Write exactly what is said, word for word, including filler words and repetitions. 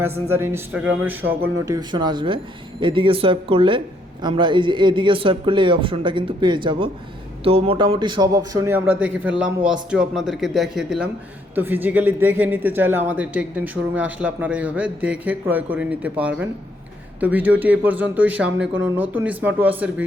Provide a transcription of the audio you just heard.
Messenger, ইনস্টাগ্রামের সকল notification আসবে। এদিকে সোয়াইপ করলে আমরা এই যে এদিকে সোয়াইপ করলে এই অপশনটা কিন্তু পেয়ে যাব। তো মোটামুটি সব অপশনই আমরা দেখে ফেললাম, ওয়াচটিও আপনাদেরকে দেখিয়ে দিলাম। তো ফিজিক্যালি দেখে নিতে চাইলে আমাদের টেকডেন শোরুমে আসলে আপনারা এইভাবে দেখে ক্রয় করে নিতে পারবেন। তো ভিডিওটি এই পর্যন্তই। সামনে কোনো নতুন স্মার্ট ওয়াচের।